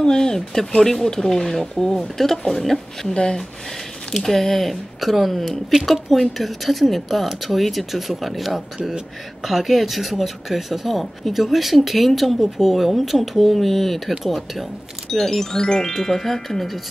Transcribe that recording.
밑에 버리고 들어오려고 뜯었거든요. 근데 이게 그런 pickup point에서 찾으니까 저희 집 주소가 아니라 그 가게의 주소가 적혀 있어서 이게 훨씬 개인정보 보호에 엄청 도움이 될 것 같아요. 그냥 이 방법 누가 생각했는지.